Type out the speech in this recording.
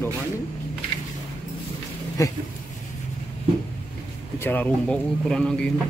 Dombanya. Cara rumbo ukuran lagi.